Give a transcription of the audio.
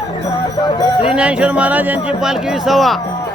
श्री ज्ञानेश्वर महाराज यांची पालखी विसावा.